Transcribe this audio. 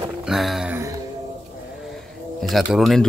Nah, bisa turunin.